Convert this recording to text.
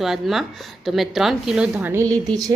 સ્વાદમાં. તો મેં 3 કિલો ધાણી લીધી છે.